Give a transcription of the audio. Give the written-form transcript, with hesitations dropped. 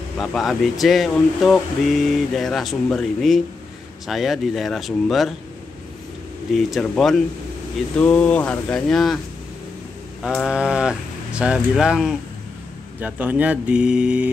Bapak ABC untuk di daerah Sumber ini, saya di daerah Sumber di Cirebon itu harganya saya bilang jatuhnya di